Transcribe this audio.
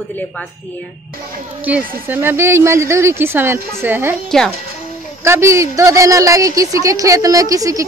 ले पाती हैं? कैसी समय अभी मजदूरी की समस्या है। क्या? कभी 2 दिन लगे किसी के खेत में, किसी के।